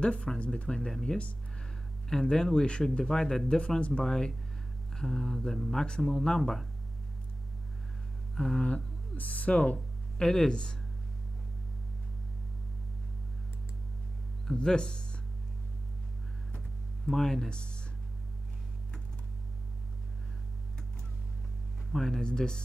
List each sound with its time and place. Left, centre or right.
0.0 s speech: left
0.7 s speech: centre
8.4 s a sound: centre
9.1 s speech: left
10.2 s speech: centre
14.5 s speech: centre
17.0 s speech: centre
21.9 s speech: centre